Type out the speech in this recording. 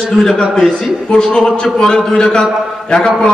দুই রাকাত পেয়েছি। প্রশ্ন হচ্ছে, পরের দুই রাকাত একা পড়া।